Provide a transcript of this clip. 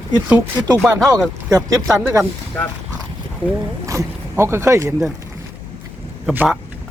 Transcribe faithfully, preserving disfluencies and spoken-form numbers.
อีตุกอีตุกบ้านเฮาก็เกือบสิบตันด้วยกัน ครับ โอ้ เขาก็เคยเห็นเด้อกระบะ